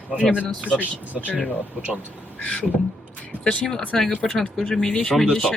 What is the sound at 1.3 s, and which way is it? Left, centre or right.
Speech, left.